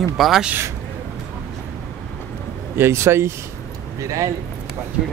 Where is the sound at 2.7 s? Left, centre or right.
Right.